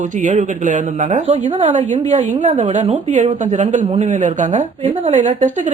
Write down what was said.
வச்சு 7 விக்கெட்களை இழந்திருந்தாங்க. சோ இதனால இந்தியா இங்கிலாந்தை விட 175 ரன்கள் முன்னிலையில இருக்காங்க. இந்த நிலையில டெஸ்ட்.